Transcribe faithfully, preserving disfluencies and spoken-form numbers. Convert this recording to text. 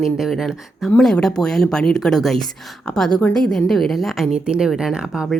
നിന്റെ വീടാണ്. നമ്മളെവിടെ പോയാലും പണിയെടുക്കടോ ഗൈസ്. അപ്പോൾ അതുകൊണ്ട് ഇതെന്റെ വീടല്ല, അനിയത്തിന്റെ വീടാണ്. അപ്പോൾ അവൾ.